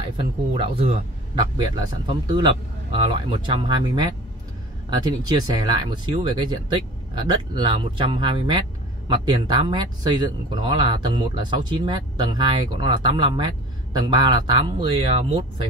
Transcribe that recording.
Tại phân khu Đảo Dừa, đặc biệt là sản phẩm tứ lập loại 120m. Thì định chia sẻ lại một xíu về cái diện tích đất là 120m, mặt tiền 8m, xây dựng của nó là tầng 1 là 69m, tầng 2 của nó là 85m, tầng 3 là 81,1.